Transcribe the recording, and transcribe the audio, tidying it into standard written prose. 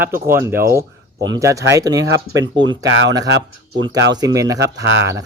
ครับทุกคนเดี๋ยวผมจะใช้ตัวนี้ครับเป็นปูนกาวนะครับ ปูนกาวซีเมนต์นะครับทานะ